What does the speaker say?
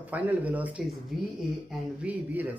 Final velocities VA and VB.